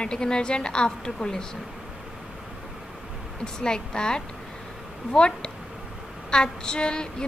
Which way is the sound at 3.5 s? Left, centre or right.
Centre.